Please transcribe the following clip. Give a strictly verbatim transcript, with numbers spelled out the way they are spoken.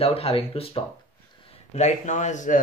Without having to stop. Right now, as uh,